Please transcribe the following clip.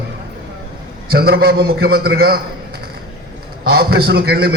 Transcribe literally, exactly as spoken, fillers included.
చంద్రబాబు ముఖ్యమంత్రిగా ఆఫీసులకు వెళ్ళి.